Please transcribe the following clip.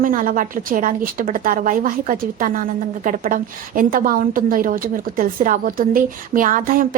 అలవాట్లు చేయడానికి ఇష్టపడతారు. వైవాహిక జీవితాన్ని ఆనందంగా గడపడం ఎంత బాగుంటుందో ఈ రోజు మీకు తెలిసి రాబోతుంది. మీ ఆదాయం.